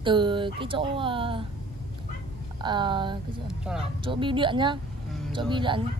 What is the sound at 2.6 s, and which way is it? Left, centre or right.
Speech, centre.